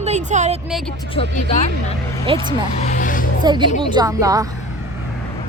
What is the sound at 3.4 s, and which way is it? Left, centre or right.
Speech, centre.